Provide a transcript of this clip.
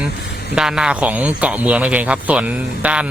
ด้านหน้าของเกาะเมืองนั่นเองครับ ส่วนด้าน